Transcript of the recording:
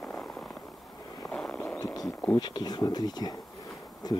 Такие кочки, смотрите.